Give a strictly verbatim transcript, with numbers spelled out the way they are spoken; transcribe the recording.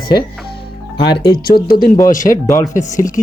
আর এই চোদ্দ দিন বয়সে ডলফেস সিল্কি।